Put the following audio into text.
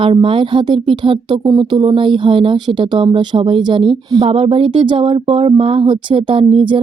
আর মায়ের হাতের পিঠার তো কোনো তুলনাই হয় না, সেটা তো আমরা সবাই জানি। বাবার বাড়িতে যাওয়ার পর মা হচ্ছে তার নিজের